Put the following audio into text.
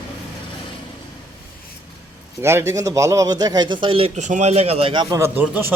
গাড়িটি কিন্তু ভালোভাবে দেখাইতে চাইলে একটু সময় লেগা যায়, আপনারা ধৈর্য।